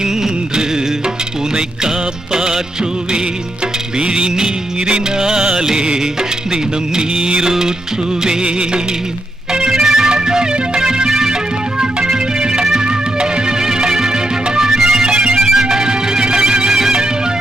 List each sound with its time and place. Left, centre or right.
0.0 s music: right
2.3 s music of bollywood: right
3.9 s music: right
9.5 s music: right